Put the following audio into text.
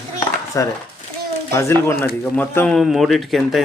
సరే, పజిల్ కొన్నది. ఇక మొత్తం మూడింటికి ఎంత?